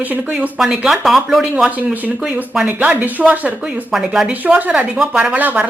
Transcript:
மிஷினுக்கும் use பண்ணிக்கலாம், top loading washing மிஷினுக்கும் use பண்ணிக்கலாம், dish வாஷருக்கும் use பண்ணிக்கலாம். டிஷ் வாஷர் அதிகமாக பரவலாக.